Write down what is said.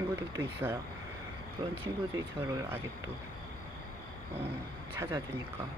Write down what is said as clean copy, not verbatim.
친구들도 있어요. 그런 친구들이 저를 아직도 찾아주니까.